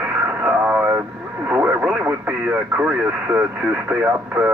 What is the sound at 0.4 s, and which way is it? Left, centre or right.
Radio, right.